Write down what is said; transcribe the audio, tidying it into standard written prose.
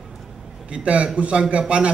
Kita kusangka panas.